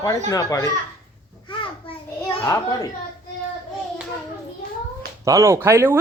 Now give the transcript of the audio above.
પાડી કે ના પાડી? હા પાડી. તો હાલો, ખાઈ લેવું.